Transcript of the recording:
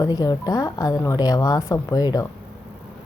கொதிக்க விட்டால் அதனுடைய வாசம் போயிடும்.